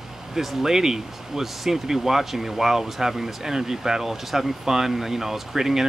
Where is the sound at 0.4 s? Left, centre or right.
Centre.